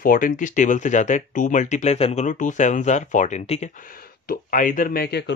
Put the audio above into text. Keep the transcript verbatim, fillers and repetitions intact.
Fourteen किस table से जाता है, to multiply seven करो, to seven are fourteen, ठीक है। तो आइदर मैं क्या करूँ।